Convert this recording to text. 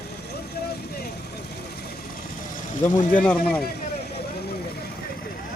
जमून देणार म्हणाय.